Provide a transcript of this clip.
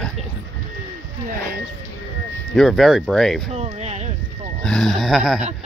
Nice. You were very brave. Oh man, it was cold.